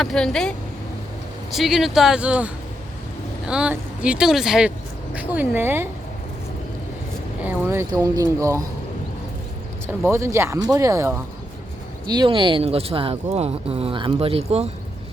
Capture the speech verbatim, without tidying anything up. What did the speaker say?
펴는데 줄기는 또 아주 어, 일 등으로 잘 크고 있네. 예, 오늘 이렇게 옮긴 거. 저는 뭐든지 안 버려요. 이용하는 거 좋아하고, 어, 안 버리고.